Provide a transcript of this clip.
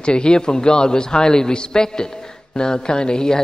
To hear from God was highly respected. Now, kind of, he